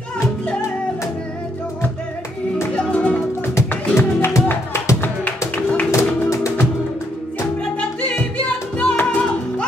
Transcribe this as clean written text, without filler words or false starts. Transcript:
Siempre te estoy viendo.